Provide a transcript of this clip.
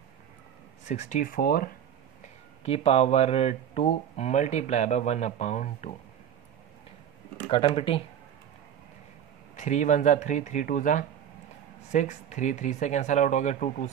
64 की power 2 multiply by 1/2। कटम पिटी, 3 1 ज़ा 3, 3 2 ज़ा 6, 3 3 से कैंसिल आउट हो गया, 2 2।